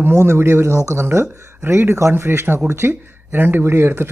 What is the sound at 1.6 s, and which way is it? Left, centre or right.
Speech, right.